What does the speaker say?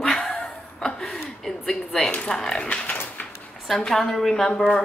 It's exam time. So I'm trying to remember.